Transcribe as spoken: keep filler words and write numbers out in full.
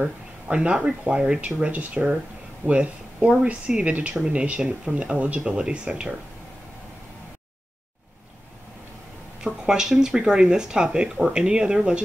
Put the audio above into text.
Are not required to register with or receive a determination from the Eligibility Center. For questions regarding this topic or any other legislation,